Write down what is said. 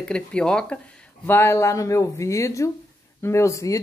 Crepioca, vai lá no meu vídeo, nos meus vídeos.